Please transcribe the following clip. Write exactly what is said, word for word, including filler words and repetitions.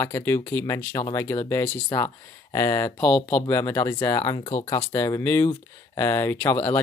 Like I do keep mentioning on a regular basis that uh, Paul Pogba had his uh, ankle cast uh, removed. Uh, he travelled.